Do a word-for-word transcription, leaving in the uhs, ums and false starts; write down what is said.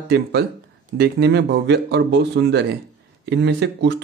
Temple देखने में भव्य और बहुत सुंदर है। इनमें से कुछ।